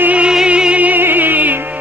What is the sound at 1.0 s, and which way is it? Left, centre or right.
Music, right.